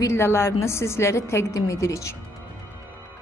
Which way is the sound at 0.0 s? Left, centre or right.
Left.